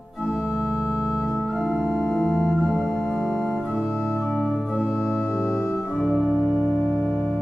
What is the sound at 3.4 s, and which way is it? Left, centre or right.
Organ, centre.